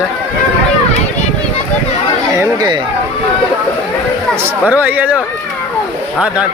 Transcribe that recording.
એમ કે બરોબર અહીંયા જો. હા.